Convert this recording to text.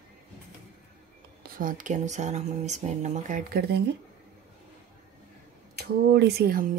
स्वाद के अनुसार हम इसमें नमक ऐड कर देंगे। थोड़ी सी हम